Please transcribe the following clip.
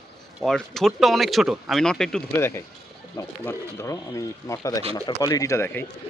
আর ঠোঁটটা অনেক ছোট। আমি নটটা একটু ধরে দেখাই, নাও তোমার ধরো, আমি নটটা দেখাই, নটটার কোয়ালিটিটা দেখাই।